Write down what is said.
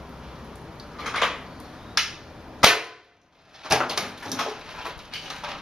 (no speech)